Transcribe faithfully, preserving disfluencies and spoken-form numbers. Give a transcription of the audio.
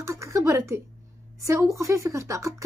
Qadka ka baratay see ugu khafiifi kartaa qadka?